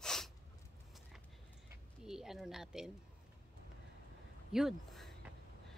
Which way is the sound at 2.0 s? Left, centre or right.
Centre.